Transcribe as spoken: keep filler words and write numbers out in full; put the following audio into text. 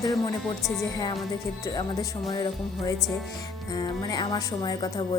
মনে পড়ছে যে হ্যাঁ, আমাদের ক্ষেত্রে আমাদের সময় এরকম হয়েছে, মানে আমার সময়ের কথা বল।